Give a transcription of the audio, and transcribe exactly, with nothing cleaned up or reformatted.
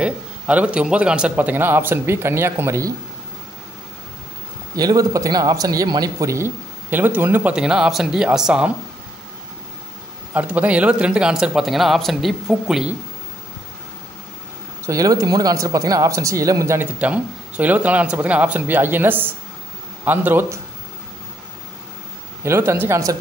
அறுபத்தி ஒம்போதுக்கு ஆன்சர் பார்த்தீங்கன்னா option B Kanyakumari. எழுபது பார்த்தீங்கன்னா ஆப்ஷன் ஏ மணிப்புரி. எழுபத்தி ஒன்று பார்த்தீங்கன்னா ஆப்ஷன் டி அசாம். அடுத்து பார்த்தீங்கன்னா எழுபத்தி ரெண்டுக்கு ஆன்சர் பார்த்தீங்கன்னா ஆப்ஷன் டி பூக்குழி. ஸோ எழுபத்தி மூணுக்கு ஆன்சர் பார்த்தீங்கன்னா ஆப்ஷன் சி இளம் விஞ்ஞானி திட்டம். ஸோ எழுபத்தி நாலு ஆன்சர் பார்த்தீங்கன்னா option B INS Androth. எழுபத்தஞ்சுக்கு answer.